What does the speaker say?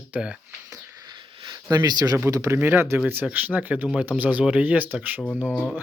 Те. На місці вже буду приміряти, дивитися, як шнек. Я думаю, там зазори є, так що воно.